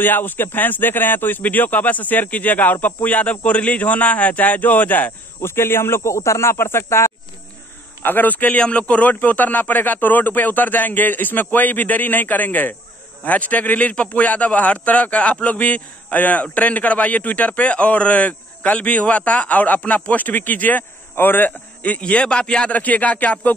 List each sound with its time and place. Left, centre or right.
0.0 s a man's voice: left